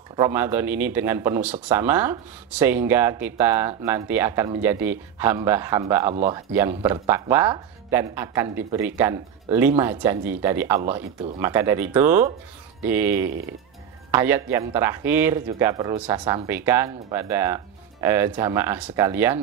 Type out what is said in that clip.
Ramadan ini dengan penuh seksama, sehingga kita nanti akan menjadi hamba-hamba Allah yang bertakwa dan akan diberikan 5 janji dari Allah itu. Maka dari itu, di ayat yang terakhir juga perlu saya sampaikan kepada jamaah sekalian.